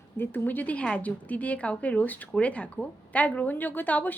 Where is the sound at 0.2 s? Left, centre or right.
Left.